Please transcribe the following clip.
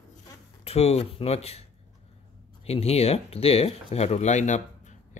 Two notch in here to there, we have to line up.